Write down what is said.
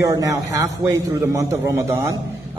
We are now halfway through the month of Ramadan.